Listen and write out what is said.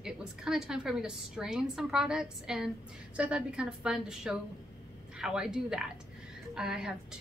It was kind of time for me to strain some products, and so I thought it'd be kind of fun to show how I do that. I have